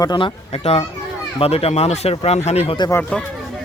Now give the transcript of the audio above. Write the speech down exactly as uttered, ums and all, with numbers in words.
ঘটনা, একটা বা দুইটা মানুষের প্রাণহানি হতে পারতো।